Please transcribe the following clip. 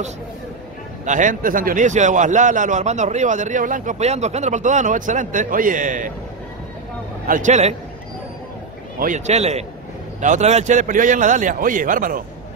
La gente de San Dionisio, de Waslala, los hermanos Rivas de Río Blanco apoyando a Alejandro Baltodano. Excelente. Oye, al Chele. Oye, el Chele. La otra vez el Chele peleó allá en la Dalia. Oye, bárbaro.